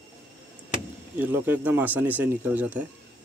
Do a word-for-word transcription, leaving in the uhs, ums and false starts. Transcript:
ये लॉक एकदम आसानी से निकल जाता है।